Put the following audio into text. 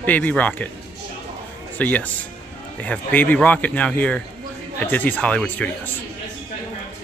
Baby Rocket. So yes, they have Baby Rocket now here at Disney's Hollywood Studios.